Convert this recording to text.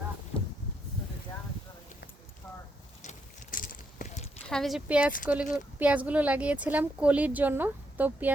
আমি যে পেঁয়াজগুলো লাগিয়েছিলাম কলির জন্য, তো পেঁয়াজ।